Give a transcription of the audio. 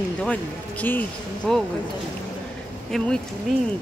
Olha que coisa. É muito lindo.